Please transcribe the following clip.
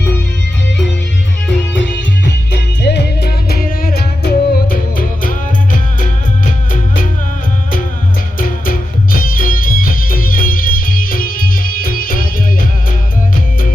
હે હિન્દા પીર રાખો તો મારના. આજ.